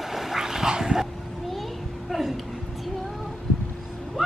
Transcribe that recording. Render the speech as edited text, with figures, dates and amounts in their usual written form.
3, 2,